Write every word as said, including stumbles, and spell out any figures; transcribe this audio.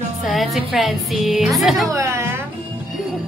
Saan si Francis? I don't know where I am.